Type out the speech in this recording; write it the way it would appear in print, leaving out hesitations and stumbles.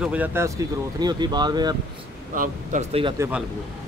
हो जाता है, उसकी ग्रोथ नहीं होती, बाद में आप तरसते ही जाते हैं फल को।